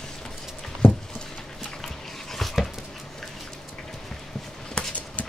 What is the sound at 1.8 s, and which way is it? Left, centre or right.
Dog, centre.